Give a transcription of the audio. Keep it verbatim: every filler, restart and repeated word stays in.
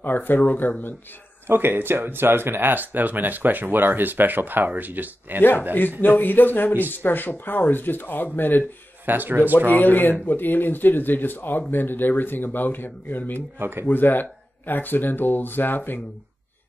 Our federal government. Okay, so, so I was gonna ask, that was my next question. What are his special powers? You just answered that. yeah, He's, no, he doesn't have any He's special powers. Just augmented. Faster and what the stronger. Alien, what the aliens did is they just augmented everything about him. You know what I mean? Okay. With that accidental zapping.